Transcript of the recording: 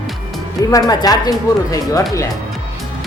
બીમારમાં charging પૂરું થઈ ગયું એટલે.